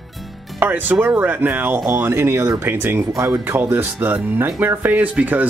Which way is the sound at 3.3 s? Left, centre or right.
Right.